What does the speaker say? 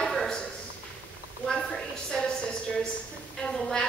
Verses, one for each set of sisters, and the last.